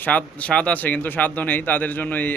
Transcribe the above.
স্বাদ আছে কিন্তু সাধ্য নেই, তাদের জন্য।